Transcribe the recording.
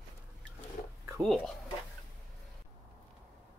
Cool.